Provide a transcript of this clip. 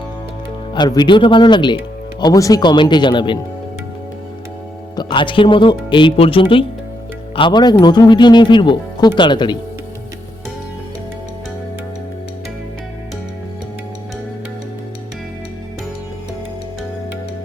আর ভিডিওটা ভালো লাগলে অবশ্যই কমেন্টে জানাবেন। তো আজকের মতো এই পর্যন্তই, আবার এক নতুন ভিডিও নিয়ে ফিরবো খুব তাড়াতাড়ি।